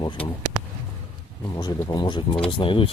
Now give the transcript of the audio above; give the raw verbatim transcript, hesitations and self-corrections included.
Можемо. Ну, може, і допоможуть, може, знайдуть.